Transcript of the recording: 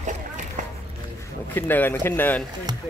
มันขึ้นเนินมันขึ้นเนิน